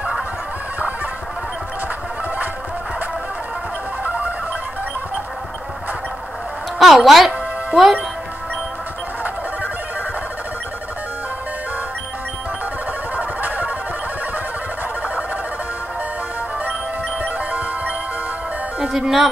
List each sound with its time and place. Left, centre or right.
6.8 s speech: centre
13.1 s a sound: right
17.2 s music: right
18.8 s music: centre